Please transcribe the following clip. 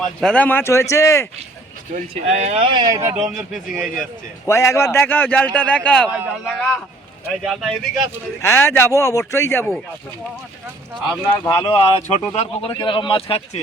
দাদা মাছ হয়েছে? এটা ডোমজুড় ফিশিং এই যে এসছে। কয় একবার দেখাও, জালটা দেখাও। এই জালটা এদিকে আসুন, এদিকে। হ্যাঁ যাবো, অবশ্যই যাবো। আপনার ভালো আর ছোটদার পুকুরে কিরকম মাছ খাচ্ছে।